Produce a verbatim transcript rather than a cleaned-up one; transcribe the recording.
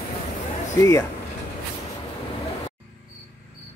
See ya.